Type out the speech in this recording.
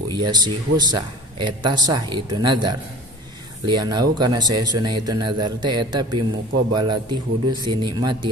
Yasihu sah eta sah itu nazar. Lianau karena saestuna itu nazar teh eta fi muqabalati hudusi nikmati.